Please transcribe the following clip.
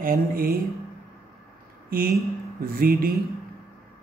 NaEVD।